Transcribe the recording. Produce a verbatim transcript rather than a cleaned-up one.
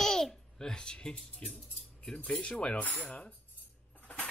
Jeez, get, get impatient, why don't you, huh?